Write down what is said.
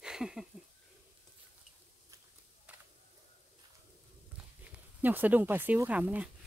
ยกสะดุ้งปลาซิวค่ะมื้อนี้